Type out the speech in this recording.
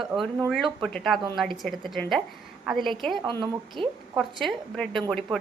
ഒരു നുള്ളുപ്പിട്ടിട്ട് അതൊന്ന് അടിച്ചെടുത്തിട്ടുണ്ട്. അതിലേക്ക് ഒന്ന് മുക്കി കുറച്ച് ബ്രെഡും കൂടി.